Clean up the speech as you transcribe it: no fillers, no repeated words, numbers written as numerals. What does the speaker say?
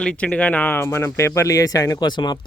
ఇచ్చిండు కానీ మనం పేపర్లు చేసి ఆయన కోసం.